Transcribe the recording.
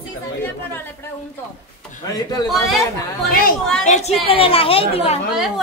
Sí, sabía, pero le pregunto. ¿Podés jugar el chiste de la Heidi, va?